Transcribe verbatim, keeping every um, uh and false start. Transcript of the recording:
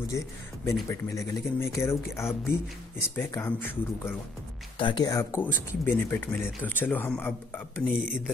मुझे बेनिफिट मिलेगा। लेकिन मैं कह रहा हूँ कि आप भी इस पर काम शुरू करो ताकि आपको उसकी बेनिफिट मिले। तो चलो हम अब अपनी इधर।